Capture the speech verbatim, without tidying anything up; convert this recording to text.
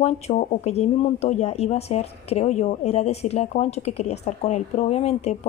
Juancho o que Yeimy Montoya iba a hacer, creo yo, era decirle a Juancho que quería estar con él, pero obviamente por